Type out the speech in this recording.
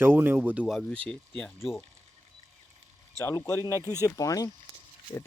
જવું ને એવું બધું વાવ્યું છે ત્યાં. જુઓ, ચાલુ કરી નાખ્યું છે પાણી.